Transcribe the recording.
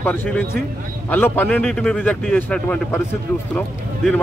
పరిశీలించి అందులో 12ంటిని రిజెక్ట్ చేసినటువంటి పరిస్థితి చూస్తున్నాం. దీని.